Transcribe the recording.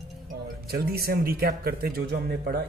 और जल्दी से हम रिकैप करते हैं जो जो हमने पढ़ा।